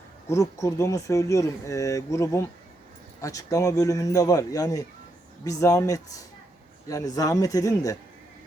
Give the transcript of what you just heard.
Grup kurduğumu söylüyorum. Grubum açıklama bölümünde var. Yani bir zahmet, yani zahmet edin de.